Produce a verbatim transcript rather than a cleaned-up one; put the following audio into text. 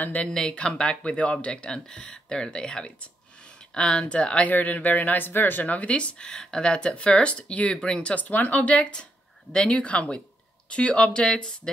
And then they come back with the object, and there they have it. And uh, I heard a very nice version of this, uh, that first you bring just one object, then you come with two objects,